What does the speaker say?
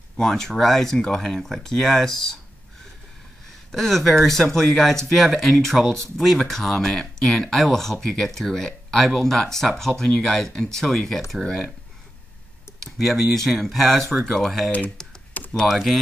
Launch Horizon, go ahead and click yes. This is very simple, you guys. If you have any troubles, leave a comment and I will help you get through it. I will not stop helping you guys until you get through it. If you have a username and password, go ahead, log in.